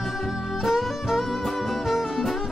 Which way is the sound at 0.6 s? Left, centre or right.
Centre.